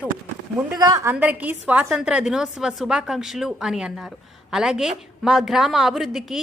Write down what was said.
ముందుగా అందరికీ స్వాతంత్ర దినోత్సవ శుభాకాంక్షలు అని అన్నారు. అలాగే మా గ్రామ అభివృద్ధికి